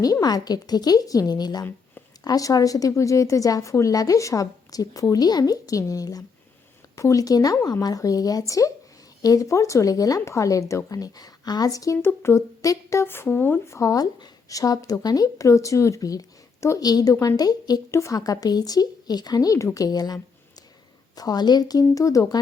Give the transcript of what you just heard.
আমি মার্কেট থেকেই কিনে নিলাম। আর সরস্বতী পুজোয় তো যা ফুল লাগে সব ফুলই আমি কিনে নিলাম। ফুল কেনাও আমার হয়ে গেছে। এরপর চলে গেলাম ফলের দোকানে। আজ কিন্তু প্রত্যেকটা ফুল ফল সব দোকানেই প্রচুর ভিড়। তো এই দোকানটায় একটু ফাঁকা পেয়েছি, এখানেই ঢুকে গেলাম। ফলের কিন্তু দোকান।